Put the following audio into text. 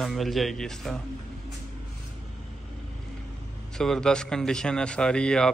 मिल जाएगी इस तरह। ज़बरदस्त कंडीशन है सारी। आप।